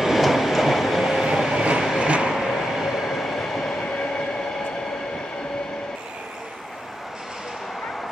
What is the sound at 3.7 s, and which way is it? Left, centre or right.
Train, left.